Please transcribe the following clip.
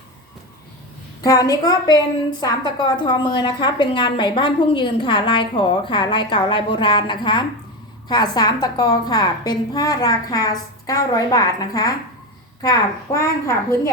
ค่ะนี่ก็เป็นสามตะกอทอมือนะคะ เป็นงานใหม่บ้านพุ่งยืนค่ะ ลายขอค่ะ ลายเก่าลายโบราณนะคะ ค่ะสามตะกอค่ะ เป็นผ้าราคา 900 บาทนะคะ ค่ะกว้างค่ะพื้นใหญ่